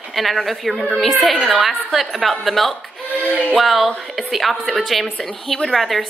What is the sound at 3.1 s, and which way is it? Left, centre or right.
Music, right.